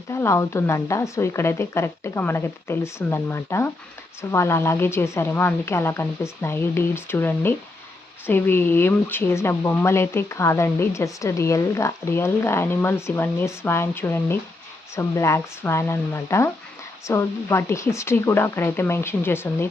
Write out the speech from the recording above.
అలా అవుతుందంట. సో ఇక్కడైతే కరెక్ట్గా మనకైతే తెలుస్తుందన్నమాట. సో వాళ్ళు అలాగే చేశారేమో, అందుకే అలా కనిపిస్తున్నాయి. డీర్స్ చూడండి. సో ఇవి ఏం చేసిన బొమ్మలైతే కాదండి, జస్ట్ రియల్గా యానిమల్స్ ఇవన్నీ. స్వాన్ చూడండి, సో బ్లాక్ స్వాన్ అనమాట. సో వాటి హిస్టరీ కూడా అక్కడైతే మెన్షన్ చేస్తుంది.